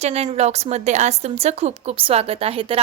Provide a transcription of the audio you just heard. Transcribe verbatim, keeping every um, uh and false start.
Kitchen and ब्लॉग्समध्ये आज तुमचं खूप खूप स्वागत आहे. तर.